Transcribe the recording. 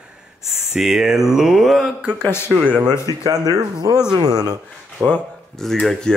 Cê é louco, cachoeira. Vai ficar nervoso, mano. Ó, desligar aqui.